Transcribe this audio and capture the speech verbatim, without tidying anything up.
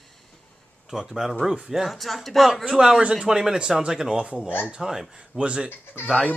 Talked about a roof, yeah. Talked about a roof Well, two hours and twenty minutes sounds like an awful long time. Was it valuable?